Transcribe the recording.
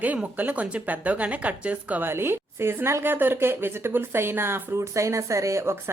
ఈ ముక్కల్ని కొంచెం పెద్దగానే కట్ చేసుకోవాలి. సీజనల్ గా దొరికే వెజిటబుల్స్ అయినా ఫ్రూట్స్ అయినా సరే ఒకసారి.